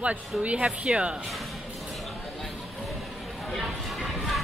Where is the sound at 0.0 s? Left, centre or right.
Right.